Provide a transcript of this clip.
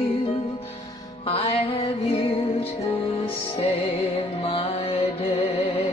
I have you to save my day.